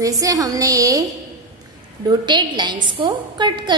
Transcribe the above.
से हमने ये डॉटेड लाइंस को कट कर।